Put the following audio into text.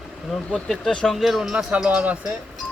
এবং প্রত্যেকটার সঙ্গে ওড়না সালোয়ার আছে।